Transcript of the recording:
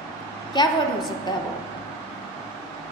क्या वर्ड हो सकता है वो?